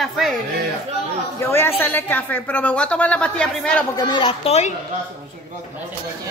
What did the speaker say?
Café. Yo voy a hacerle café, pero me voy a tomar la pastilla primero porque mira, estoy. Gracias, muchas gracias.